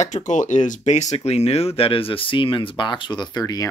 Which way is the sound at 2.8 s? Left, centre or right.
Left.